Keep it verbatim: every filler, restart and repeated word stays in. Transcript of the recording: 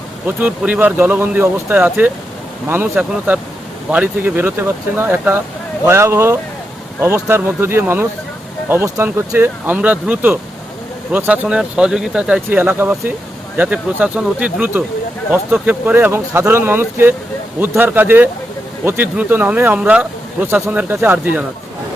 প্রচুর পরিবার জলবন্দী অবস্থায় আছে। মানুষ এখনও তার বাড়ি থেকে বেরোতে পারছে না। একটা ভয়াবহ অবস্থার মধ্য দিয়ে মানুষ অবস্থান করছে। আমরা দ্রুত প্রশাসনের সহযোগিতা চাইছি এলাকাবাসী, যাতে প্রশাসন অতি দ্রুত হস্তক্ষেপ করে এবং সাধারণ মানুষকে উদ্ধার কাজে অতি দ্রুত নামে আমরা প্রশাসনের কাছে আর্জি জানাচ্ছি।